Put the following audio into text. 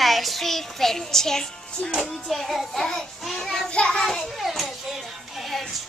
Sweep and chant. Two, and a pear.